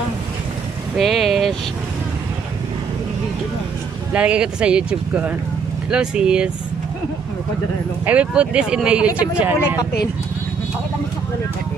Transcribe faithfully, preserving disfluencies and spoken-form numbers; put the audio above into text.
Fish. Lalagay ko to sa YouTube ko. Hello, sis. I will put this in my YouTube channel. Kulay papel. Pakita mo sa kulay papel.